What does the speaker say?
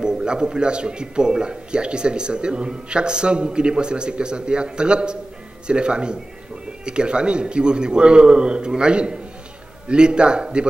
La population qui pauvre là, qui achète service santé, chaque 100 goud qui dépense dans le secteur santé, 30, c'est les familles. Et quelle famille qui revenu? Tu imagines? L'État dépense.